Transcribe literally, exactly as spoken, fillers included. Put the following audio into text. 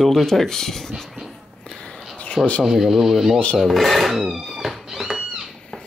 Still detects. Let's try something a little bit more savage. Ooh.